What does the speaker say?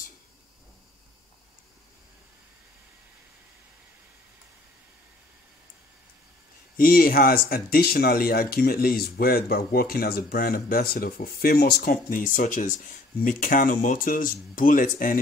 He has additionally accumulated his wealth by working as a brand ambassador for famous companies such as Mikano Motors, Bullet